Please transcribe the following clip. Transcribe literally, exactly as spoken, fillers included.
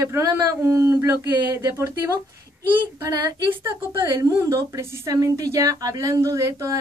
Programa, un bloque deportivo. Y para esta Copa del Mundo, precisamente ya hablando de toda